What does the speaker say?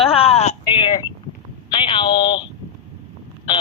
เออ ให้เอา